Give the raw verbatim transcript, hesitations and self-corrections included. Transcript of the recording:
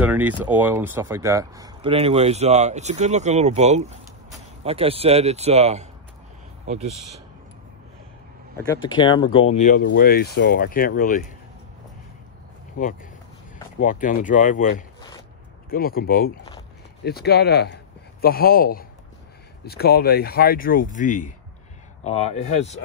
Underneath the oil and stuff like that. But anyways, uh, it's a good looking little boat. Like I said, it's, uh, I'll just, I got the camera going the other way, so I can't really look. Walk down the driveway. Good looking boat. It's got a, the hull is called a Hydro V. Uh, it has